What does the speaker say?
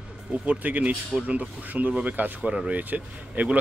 উপর থেকে নিচ পর্যন্ত খুব সুন্দরভাবে কাজ করা রয়েছে। এগুলো।